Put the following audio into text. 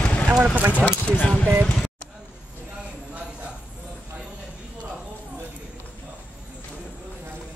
I want to put my tennis shoes on, babe.